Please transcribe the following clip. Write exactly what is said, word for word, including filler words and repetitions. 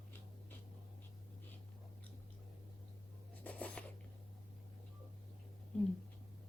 อืม